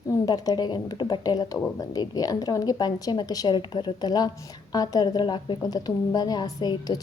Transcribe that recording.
ಬರ್ತಡೇಗೆ ಅಂದ್ಬಿಟ್ಟು ಬಟ್ಟೆ ಎಲ್ಲ ತೊಗೊಬಂದಿದ್ವಿ. ಅಂದರೆ ಅವನಿಗೆ ಪಂಚೆ ಮತ್ತು ಶರ್ಟ್ ಬರುತ್ತಲ್ಲ, ಆ ಥರದ್ರಲ್ಲಿ ಹಾಕಬೇಕು ಅಂತ ತುಂಬಾ ಆಸೆ ಇತ್ತು.